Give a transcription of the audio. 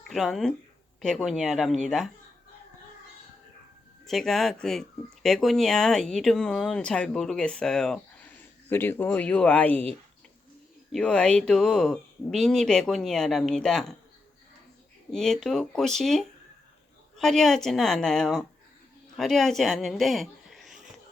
그런 베고니아랍니다. 제가 그 베고니아 이름은 잘 모르겠어요. 그리고 요 아이도 미니 베고니아랍니다. 얘도 꽃이 화려하지는 않아요. 화려하지 않은데.